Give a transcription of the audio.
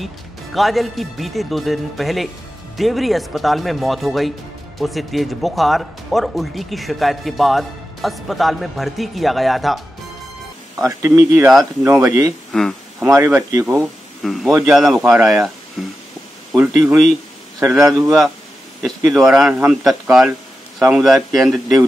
काजल की बीते 2 दिन पहले देवरी अस्पताल में मौत हो गई। उसे तेज बुखार और उल्टी की शिकायत के बाद अस्पताल में भर्ती किया गया था। अष्टमी की रात 9 बजे हमारे बच्चे को बहुत ज़्यादा बुखार आया, उल्टी हुई, सिर दर्द हुआ। इसके दौरान हम तत्काल सामुदायिक केंद्र।